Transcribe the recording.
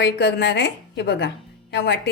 करणार आहे. हे बघा, ह्या वाटी.